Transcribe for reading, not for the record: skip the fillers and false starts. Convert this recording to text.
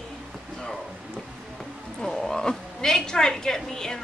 Aw. Nick tried to get me in.